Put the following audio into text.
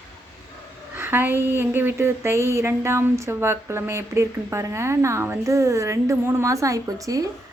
Hi, எங்கள் வீட்டு தை இரண்டாம் செவ்வாய்க்கிழமை எப்படி இருக்குன்னு பாருங்கள். நான் வந்து 2-3 மாதம் ஆகிப்போச்சு.